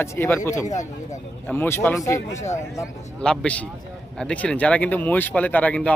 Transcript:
এবার প্রথম মহিষ পালন কি লাভ বেশি? দেখছিলেন যারা কিন্তু মহিষ পালে তারা কিন্তু।